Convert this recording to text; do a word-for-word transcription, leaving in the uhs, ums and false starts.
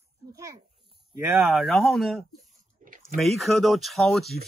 你看， Yeah，然后呢，每一颗都超级。